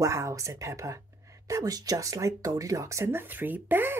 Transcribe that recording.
Wow, said Peppa. That was just like Goldilocks and the Three Bears.